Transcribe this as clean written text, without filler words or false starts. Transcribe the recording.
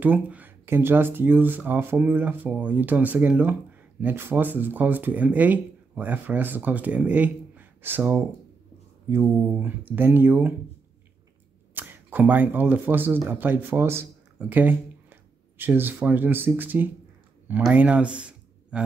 Do, can just use our formula for Newton's second law. Net force is equals to ma, or Frest is equals to ma. So you combine all the forces, the applied force, okay, which is 460 minus